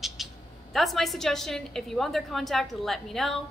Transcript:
That's my suggestion. If you want their contact, let me know.